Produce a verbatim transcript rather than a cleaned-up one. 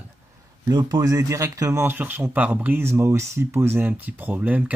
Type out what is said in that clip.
Le poser directement sur son pare-brise m'a aussi posé un petit problème.